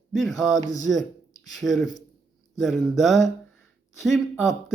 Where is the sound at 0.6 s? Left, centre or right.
Centre.